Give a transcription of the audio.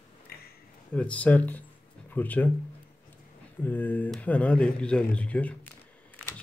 Evet, sert fırça. Fena değil, güzel gözüküyor.